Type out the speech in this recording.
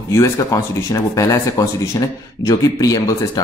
US का constitution है वो पहला ऐसा कॉन्स्टिट्यूशन है जो कि प्रीएम्बल से स्टार्ट।